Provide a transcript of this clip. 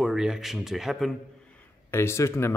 For a reaction to happen, a certain amount.